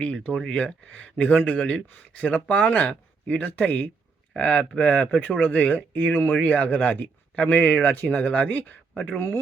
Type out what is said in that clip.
தோன்றிய நிகண்டுகளில் சிறப்பான இடத்தை பெற்றுள்ளது இருமொழி அகராதி, தமிழ் இலத்தீன் அகராதி மற்றும்.